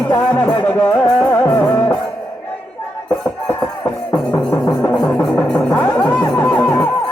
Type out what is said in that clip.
ಚಾನ Badaga.